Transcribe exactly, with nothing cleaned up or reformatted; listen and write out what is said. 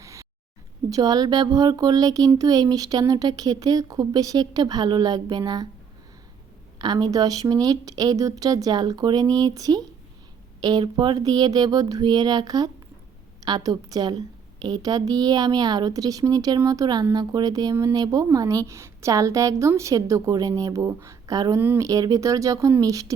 জল ব্যবহার করলে কিন্তু এই মিষ্টান্নটা খেতে খুব বেশি একটা ভালো লাগবে না। আমি দশ মিনিট এই দুধটা জাল করে নিয়েছি। এরপর দিয়ে দেব ধুয়ে রাখা আতপ চাল। এটা দিয়ে আমি আরও ত্রিশ মিনিটের মতো রান্না করে দিয়ে নেব, মানে চালটা একদম সেদ্ধ করে নেব, কারণ এর ভেতর যখন মিষ্টি।